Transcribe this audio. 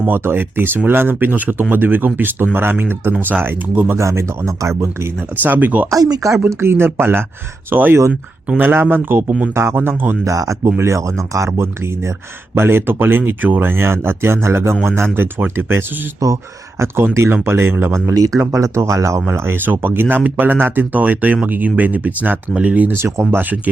Moto FT. Simula nung pinost ko itong madumi kong piston, maraming nagtanong sa akin kung gumagamit ako ng carbon cleaner. At sabi ko, ay, may carbon cleaner pala. So ayun, nung nalaman ko, pumunta ako ng Honda at bumili ako ng carbon cleaner. Bale, ito pala yung itsura niyan. At yan, halagang 140 pesos ito. At konti lang pala yung laman. Maliit lang pala to, kala ko malaki. So pag ginamit pala natin to, ito yung magiging benefits natin. Malilinis yung combustion.